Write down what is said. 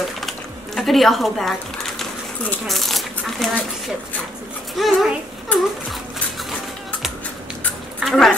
I could eat a whole bag. Me too. I feel like 6 bags a day. Alright. Alright.